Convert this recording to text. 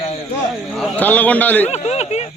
చల్లగుండాలి.